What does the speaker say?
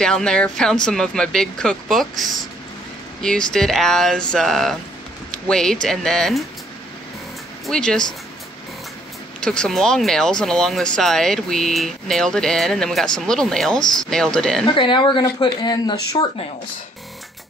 Down there, found some of my big cookbooks, used it as weight, and then we just took some long nails and along the side we nailed it in, and then we got some little nails, nailed it in. Okay, now we're going to put in the short nails.